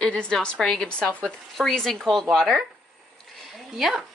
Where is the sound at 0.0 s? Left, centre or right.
Centre.